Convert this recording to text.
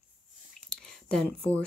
Then for